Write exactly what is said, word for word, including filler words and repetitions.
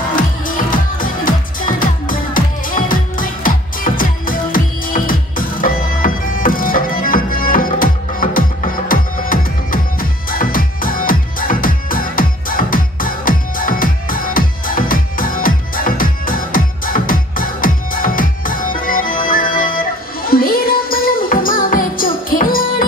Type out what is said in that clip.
मेरा बलम कमावे चोखे।